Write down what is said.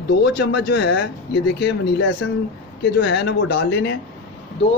2 चम्मच जो है ये देखें वनीला एसेंस के जो है ना वो डाल लेने हैं। 2।